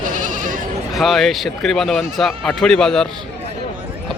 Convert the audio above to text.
हा आहे शेतकरी बांधवांचा आठवडी बाजार.